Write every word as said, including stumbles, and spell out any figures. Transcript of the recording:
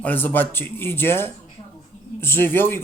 Ale zobaczcie, idzie żywioł i